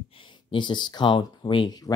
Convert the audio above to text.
This is called